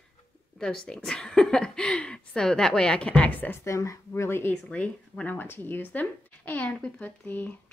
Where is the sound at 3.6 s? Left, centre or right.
Left.